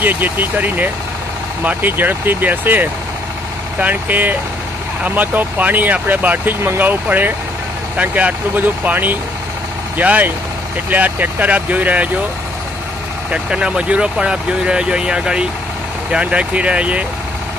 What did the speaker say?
જેથી કરીને માટી ઝડપથી બેસે, કારણ કે આમાં તો પાણી આપણે બહારથી જ મંગાવવું પડે, કારણ કે આટલું બધું પાણી જાય એટલે. આ ટ્રેક્ટર આપ જોઈ રહ્યા છો, ટ્રેક્ટરના મજૂરો પણ આપ જોઈ રહ્યા છો, અહીંયા આગળ ધ્યાન રાખી રહ્યા છે.